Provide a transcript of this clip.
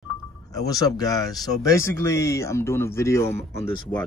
Hey, what's up, guys? So basically, I'm doing a video on this watch.